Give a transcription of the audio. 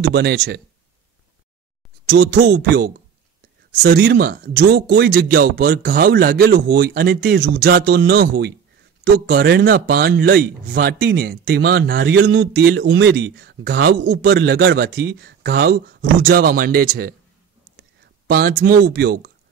બને છે. ચોથો ઉપયોગ, શરીરમાં જો કોઈ જગ્યા ઉપર ઘાવ લાગેલો હોય અને તે રૂજાતો ન હોય તો કરેણના પાન લઈ વાટીને તેમાં નારિયેળનું તેલ ઉમેરી ઘાવ ઉપર લગાડવાથી ઘાવ રૂજાવા માંડે છે. પાંચમો ઉપયોગ.